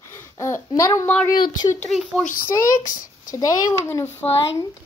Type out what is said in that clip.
Metal Mario 2346. Today we're gonna find.